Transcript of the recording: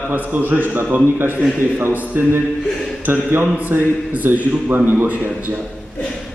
Płaskorzeźba pomnika świętej Faustyny, czerpiącej ze źródła miłosierdzia.